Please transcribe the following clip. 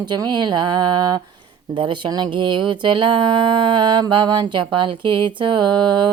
पंचमीला दर्शन घेऊ चला बाबांच्या पालखीचं.